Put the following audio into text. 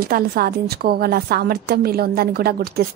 ఫలితాలు సాధించుకోగల సామర్థ్యం మీలో ఉందని కూడా గుర్తిస్తారు.